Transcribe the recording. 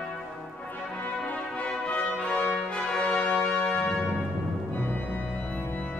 (no speech)